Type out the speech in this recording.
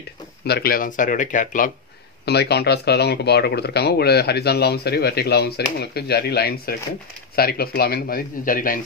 இந்த இருக்குல்லையா தான் சாரியோட கேட்லாக். இந்த மாதிரி கான்ட்ராஸ்ட் கலரில் உங்களுக்கு பார்டர் கொடுத்துருக்காங்க. ஒரு ஹரிசான்லாவும் சரி வெர்டிகலாவும் சரி உங்களுக்கு ஜரி லைன்ஸ் இருக்குது. சாரிக்குள்ள ஃபுல்லாமே இந்த மாதிரி ஜரி லைன்ஸ்.